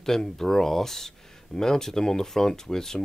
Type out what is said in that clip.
Them brass, and mounted them on the front with some